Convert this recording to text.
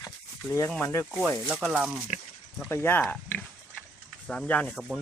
เลี้ยงมันด้วยกล้วยแล้วก็ลำแล้วก็หญ้า สามอย่างเนี่ยครับ